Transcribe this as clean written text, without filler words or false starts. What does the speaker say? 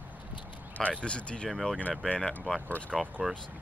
Hi, this is DJ Milligan at Bayonet and Black Horse Golf Course.